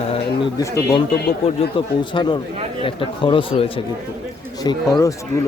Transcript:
নির্দিষ্ট গন্তব্য পর্যন্ত পৌঁছানোর একটা খরচ রয়েছে, কিন্তু সেই খরচগুলো।